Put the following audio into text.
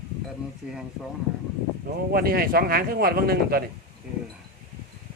อันนี้สิให้สองหาง โอ้วันนี้ให้สองหางคืองวดบางหนึ่งตัวนี้ เออ